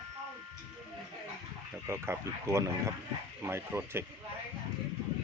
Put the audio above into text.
แล้วก็ขับอีกตัวหนึ่งครับ Microtech.